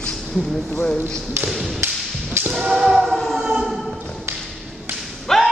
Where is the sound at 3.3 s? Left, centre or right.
Centre.